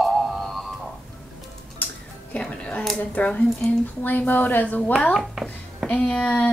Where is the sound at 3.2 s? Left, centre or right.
Left.